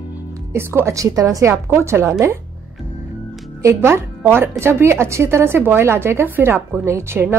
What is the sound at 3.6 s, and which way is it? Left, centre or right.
A woman's voice, right.